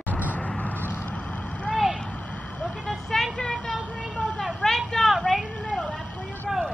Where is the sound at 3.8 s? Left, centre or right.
Left.